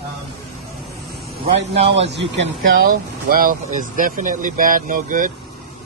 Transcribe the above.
Right now, as you can tell, well, it's definitely bad, no good.